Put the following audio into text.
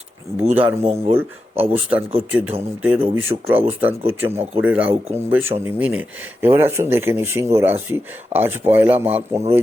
বুধ আর মঙ্গল অবস্থান করছে ধনুতে, রবি শুক্র অবস্থান করছে মকরে, রাহু কুম্ভে, শনি মিনে। এবার আসুন দেখে নিই সিংহ রাশি। আজ 1 মাঘ 15ই।